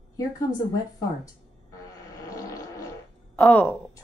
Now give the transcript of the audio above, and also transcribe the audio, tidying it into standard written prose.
Here comes a wet fart. Oh.